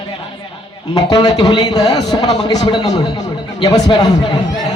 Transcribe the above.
ಮಕ್ಕೊಂದೈತಿ ಹುಲಿ ಇದ, ಸುಮ್ಮನ ಮಂಗಿಸ್ಬಿಡ ನಮ್ಮ ಎಬಸ್ಬೇಡ.